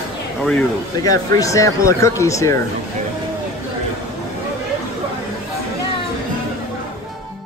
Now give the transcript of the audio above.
How are you? They got a free sample of cookies here.